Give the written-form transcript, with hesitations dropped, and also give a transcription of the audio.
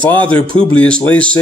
Father Publius lay